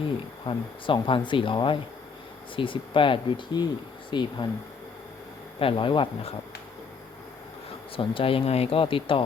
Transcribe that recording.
1,2,400 48 อยู่ที่ 4,800 วัตต์นะครับ สนใจยังไงก็ติดต่อ